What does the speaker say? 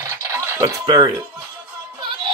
Let's bury it.